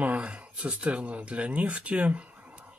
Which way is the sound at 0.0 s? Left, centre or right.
Right.